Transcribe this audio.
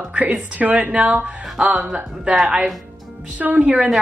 Upgrades to it now that I've shown here and there.